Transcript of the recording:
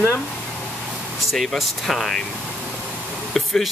Them save us time.